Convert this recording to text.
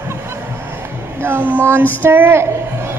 The monster.